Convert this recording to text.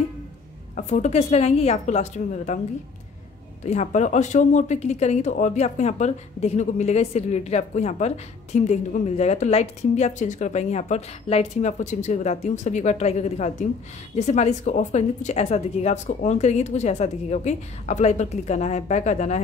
अब फोटो कैसे लगाएंगे ये आपको लास्ट में मैं बताऊंगी। तो यहाँ पर और शो मोड पे क्लिक करेंगे तो और भी आपको यहाँ पर देखने को मिलेगा, इससे रिलेटेड आपको यहाँ पर थीम देखने को मिल जाएगा। तो लाइट थीम भी आप चेंज कर पाएंगे। यहाँ पर लाइट थीम आपको चेंज करके बताती हूँ, सभी एक बार ट्राई करके दिखाती हूँ। जैसे मान लीजिए इसको ऑफ करेंगे कुछ ऐसा दिखेगा, आप इसको ऑन करेंगे तो कुछ ऐसा दिखेगा। ओके, अप्लाई पर क्लिक करना है, बैक आ जाना है।